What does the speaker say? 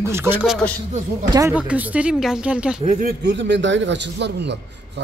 Koş koş koş koş. Kaçırdı, zor kaçtı. Gel bak göstereyim, gel gel gel. Evet, gördüm ben, daha yeni kaçırdılar bunlar.